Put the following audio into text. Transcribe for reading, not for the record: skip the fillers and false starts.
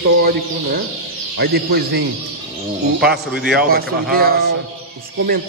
Histórico, né? Aí depois vem o pássaro ideal daquela raça. Os comentários.